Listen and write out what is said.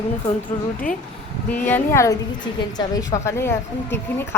তন্ত্র রুটি, বিরিয়ানি আর ওইদিকে চিকেন চাপ। এই সকালে এখন টিফিনে।